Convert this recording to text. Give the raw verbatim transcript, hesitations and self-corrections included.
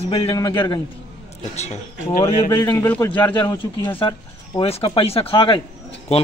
इस बिल्डिंग में गिर गई थी। अच्छा। और ये बिल्डिंग बिल्कुल जर्जर हो चुकी है सर, और इसका पैसा खा गए। कौन?